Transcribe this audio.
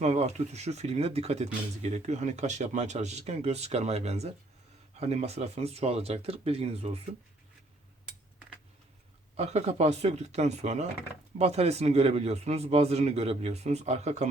Ve artı tuşu filmine dikkat etmeniz gerekiyor. Hani kaş yapmaya çalışırken göz çıkarmaya benzer. Hani masrafınız çoğalacaktır. Bilginiz olsun. Arka kapağı söktükten sonra bataryasını görebiliyorsunuz. Buzzer'ını görebiliyorsunuz. Arka